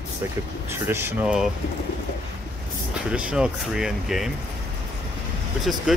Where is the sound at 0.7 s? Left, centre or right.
Centre.